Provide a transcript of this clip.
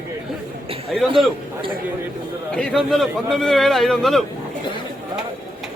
500, 500, 19,500.